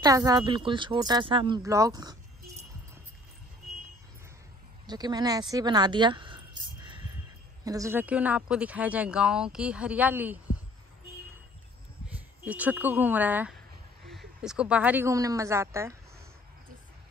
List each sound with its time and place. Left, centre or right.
0.0 s speech: centre
4.8 s speech: centre
12.1 s speech: centre